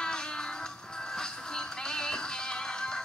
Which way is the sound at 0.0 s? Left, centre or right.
Centre.